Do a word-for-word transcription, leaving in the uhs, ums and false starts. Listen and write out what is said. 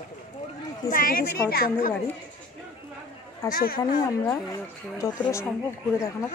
এসে গেছি শরৎচন্দ্রের বাড়ি, আর সেখানেই আমরা যতটা সম্ভব ঘুরে দেখানোর।